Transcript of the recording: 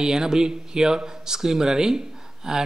Enable here screen mirroring.